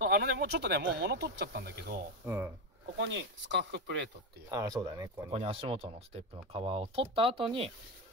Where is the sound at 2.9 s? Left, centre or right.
Right.